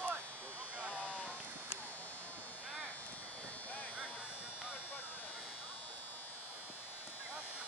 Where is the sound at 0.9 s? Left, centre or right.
Left.